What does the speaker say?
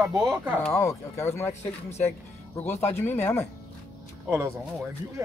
A boca. Não, eu quero os moleques que me seguem por gostar de mim mesmo, é. Ô, Leozão, não, é R$ 1.000.